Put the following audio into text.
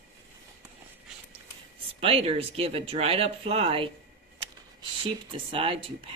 Spiders give a dried up fly. Sheep decide to